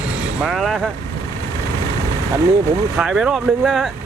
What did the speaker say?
มาแล้วฮะ อันนี้ผมถ่ายไปรอบนึงแล้วฮะ